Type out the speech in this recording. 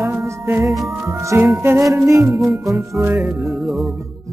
Sin tener ningún consuelo.